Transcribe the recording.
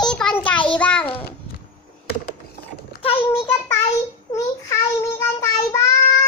มีกรรไกรบ้าง ใครมีกรรไกรมีใครมีกรรไกรบ้า